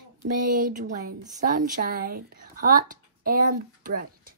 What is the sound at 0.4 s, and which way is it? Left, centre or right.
A woman's voice, right.